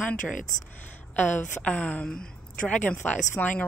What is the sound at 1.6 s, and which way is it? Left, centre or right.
A woman's voice, centre.